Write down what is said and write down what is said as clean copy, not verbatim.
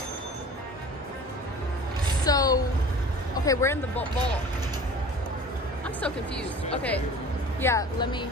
So, okay, we're in the vault. I'm so confused. Okay, yeah, let me.